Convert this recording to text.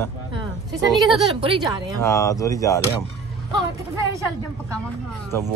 हाँ, सनी के साथ धर्मपुर ही जा रहे हैं। हाँ, उधर ही जा रहे हैं हम। हाँ, तो फिर शलजम पकावांगे। तो।